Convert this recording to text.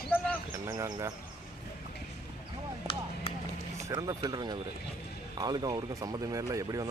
என்னங்க அங்கே சிறந்த ஃபீல்டருங்க இவர். ஆளுக்கும் அவருக்கும் சம்மந்தமே இல்லை. எப்படி வந்தாலும்.